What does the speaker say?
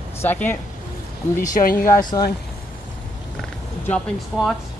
Second, I'm going to be showing you guys something. Jumping squats.